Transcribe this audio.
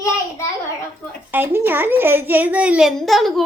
ഇതാ കുഴപ്പം. അതിന് ഞാൻ ചെയ്തതിൽ എന്താണ്?